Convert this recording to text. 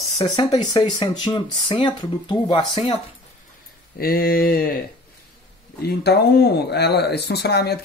66 centímetros centro do tubo a centro. Então, esse funcionamento.